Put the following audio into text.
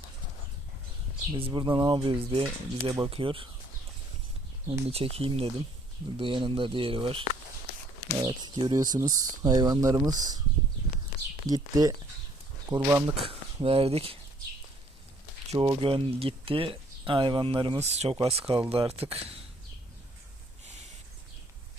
Biz burada ne yapıyoruz diye bize bakıyor. Ben de çekeyim dedim. Burada yanında diğeri var. Evet, görüyorsunuz hayvanlarımız gitti. Kurbanlık verdik. Çoğu gitti. Hayvanlarımız çok az kaldı artık.